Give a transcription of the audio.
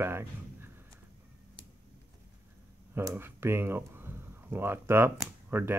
Of being locked up or down.